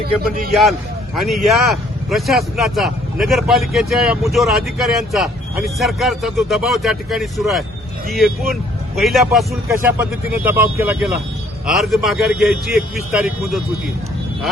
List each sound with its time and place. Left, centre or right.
0.0 s a man's voice: right
0.5 s a man's voice: centre